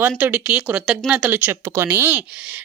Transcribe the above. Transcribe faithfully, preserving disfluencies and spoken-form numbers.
భగవంతుడికి కృతజ్ఞతలు చెప్పుకొని.